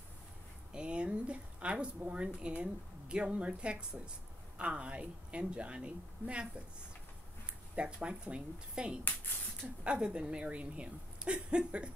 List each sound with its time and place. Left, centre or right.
0.7 s a sound: right
2.0 s speech: right
7.7 s speech: right